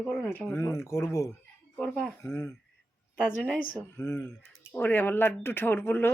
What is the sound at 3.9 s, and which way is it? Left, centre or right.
Speech, left.